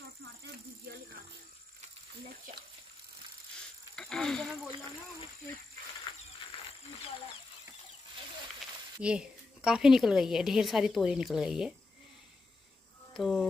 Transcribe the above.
ये काफ़ी निकल गई है, ढेर सारी तोरी निकल गई है। तो।